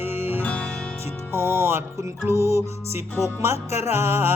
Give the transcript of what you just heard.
คิดฮอดคุณครู 16 มกรา